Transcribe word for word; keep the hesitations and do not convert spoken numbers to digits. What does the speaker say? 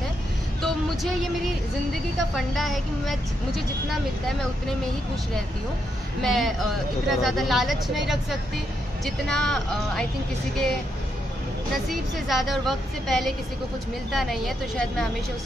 है। तो मुझे ये मेरी ज़िंदगी का फंडा है कि मैं मुझे जितना मिलता है मैं उतने में ही खुश रहती हूँ। मैं इतना ज़्यादा लालच नहीं रख सकती जितना I think किसी के नसीब से ज़्यादा और वक्त से पहले किसी को कुछ मिलता नहीं है, तो शायद मैं हमेशा उस।